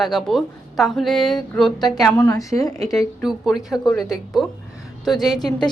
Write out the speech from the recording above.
লাগাবো, তাহলে গ্রোথটা কেমন আসে এটা একটু পরীক্ষা করে দেখব। তো যেই চিন্তা।